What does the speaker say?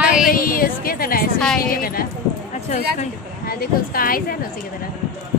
इसके तरह है, स्वीटी के तरह। अच्छा उसका, हाँ देखो उसका आईज है ना उसी की तरह।